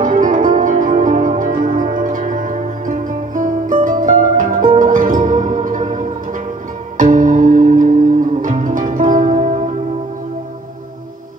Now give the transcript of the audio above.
(no speech)